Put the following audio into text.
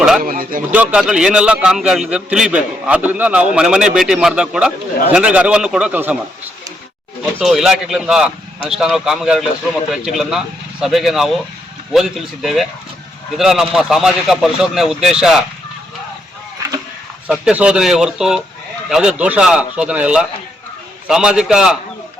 ಕೂಡ ಉದ್ಯೋಗ ಖಾತ್ರಿಯಲ್ಲಿ ಏನೆಲ್ಲ ಕಾಮಗಾರಿಗಳಿದೆ ತಿಳಿಬೇಕು. ಆದ್ರಿಂದ ನಾವು ಮನೆ ಮನೆ ಭೇಟಿ ಮಾಡಿದಾಗ ಕೂಡ ಜನರಿಗೆ ಅರಿವನ್ನು ಕೊಡೋ ಕೆಲಸ ಮಾಡ್ತೀವಿ. ಮತ್ತು ಇಲಾಖೆಗಳಿಂದ ಅನುಷ್ಠಾನ ಕಾಮಗಾರಿಗಳ ಹೆಸರು ಮತ್ತು ವೆಚ್ಚಗಳನ್ನು ಸಭೆಗೆ ನಾವು ಓದಿ ತಿಳಿಸಿದ್ದೇವೆ. ಇದರ ನಮ್ಮ ಸಾಮಾಜಿಕ ಪರಿಶೋಧನೆ ಉದ್ದೇಶ ಸತ್ಯ ಶೋಧನೆಯ ಹೊರತು ಯಾವುದೇ ದೋಷ ಶೋಧನೆ ಇಲ್ಲ. ಸಾಮಾಜಿಕ.